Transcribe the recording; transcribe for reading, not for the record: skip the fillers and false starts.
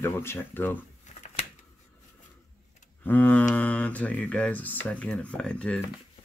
Double check though. Tell you guys a second if I did.